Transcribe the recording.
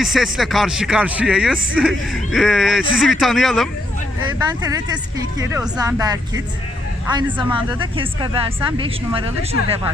Sesle karşı karşıyayız. Sizi bir tanıyalım. Ben TRT spikeri Ozan Berkit. Aynı zamanda da Keska Versen 5 numaralı şube.